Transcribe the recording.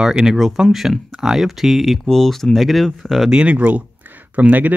Our integral function, I of t equals the integral from negative